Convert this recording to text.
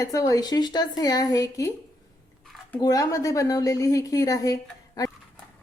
याचं वैशिष्ट्यच हे आहे की गुळामध्ये बनवलेली ही खीर आहे.